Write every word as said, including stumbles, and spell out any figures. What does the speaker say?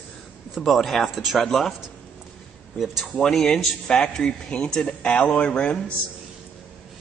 With about half the tread left. We have twenty inch factory painted alloy rims.